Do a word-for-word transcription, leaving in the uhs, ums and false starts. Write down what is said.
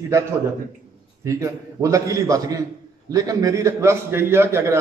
Death हो जाती, ठीक है, वो लकीली बच गए। लेकिन मेरी रिक्वेस्ट यही है कि अगर।